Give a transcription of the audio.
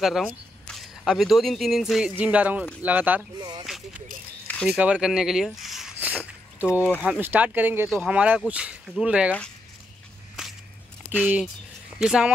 कर रहा हूँ। अभी 2 दिन 3 दिन से जिम जा रहा हूँ लगातार रिकवर करने के लिए। तो हम स्टार्ट करेंगे तो हमारा कुछ रूल रहेगा कि जैसे हम।